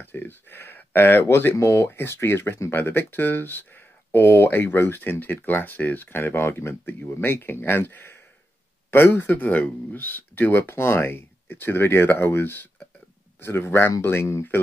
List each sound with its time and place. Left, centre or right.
0.0 s speech: left
1.6 s speech: left